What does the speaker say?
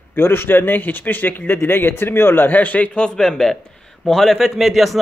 Görüşlerini hiçbir şekilde dile getirmiyorlar. Her şey toz pembe. Muhalefet medyasını